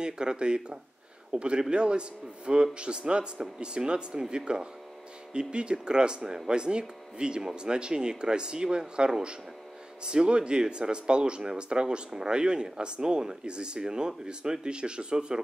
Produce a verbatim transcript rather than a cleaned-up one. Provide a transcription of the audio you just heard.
Каратаика. Употреблялось в шестнадцатом и семнадцатом веках. Эпитет «красная» возник, видимо, в значении «красивая», «хорошая». Село Девица, расположенное в Острогожском районе, основано и заселено весной тысяча шестьсот сорок.